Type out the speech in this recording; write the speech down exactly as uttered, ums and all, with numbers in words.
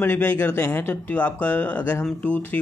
Multiply करते हैं तो आपका अगर हम टू थ्री।